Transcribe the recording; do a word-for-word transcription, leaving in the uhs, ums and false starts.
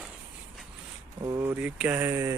और ये क्या है?